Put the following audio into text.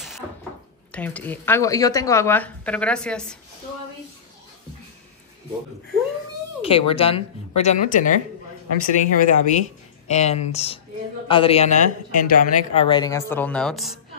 Time to eat. Agua. Yo tengo agua, pero gracias. Okay, we're done. We're done with dinner. I'm sitting here with Abby, and Adriana and Dominic are writing us little notes.